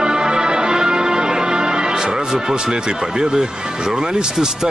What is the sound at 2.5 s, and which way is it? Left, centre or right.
Speech, right.